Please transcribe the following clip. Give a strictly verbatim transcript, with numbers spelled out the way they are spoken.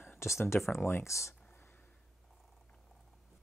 just in different lengths.